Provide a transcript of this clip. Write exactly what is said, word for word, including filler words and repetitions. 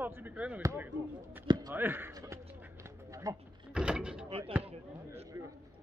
Ti bi krenuo više. Ajde. Ajmo.